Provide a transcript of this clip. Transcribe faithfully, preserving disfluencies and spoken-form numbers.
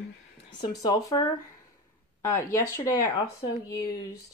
Some sulfur. Uh, yesterday I also used